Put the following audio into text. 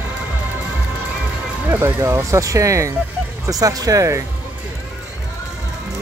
There they go, sashaying. It's a sachet.